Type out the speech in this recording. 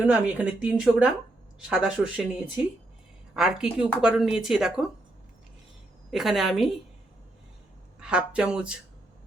জন্য আমি এখানে 300 গ্রাম সাদা সর্ষে নিয়েছি। আর কি কি উপকরণ নিয়েছি দেখো, এখানে আমি হাফ চামচ